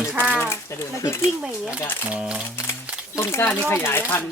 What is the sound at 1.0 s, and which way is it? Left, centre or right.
Speech, left.